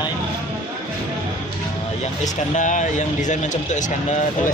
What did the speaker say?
Yang Iskandar, yang design macam tu Iskandar. Oh.